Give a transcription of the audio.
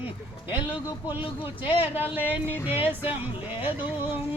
తెలుగు పులుగు చేరలేని దేశం లేదు.